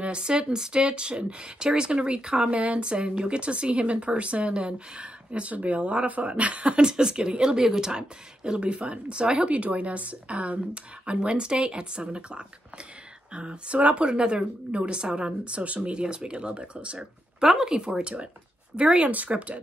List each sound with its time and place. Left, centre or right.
0.2 s speech: right
2.5 s speech: right
5.5 s speech: right
6.8 s speech: right
8.5 s speech: right
9.5 s speech: right
13.7 s speech: right
14.0 s speech: right
15.4 s speech: right
17.6 s speech: right
19.0 s speech: right